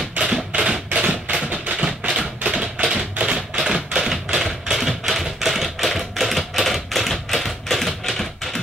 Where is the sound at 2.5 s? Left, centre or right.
Centre.